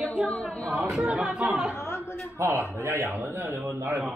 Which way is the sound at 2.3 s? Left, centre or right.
Right.